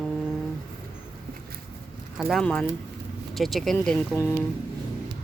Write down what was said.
Halaman. Che-checkin din kung.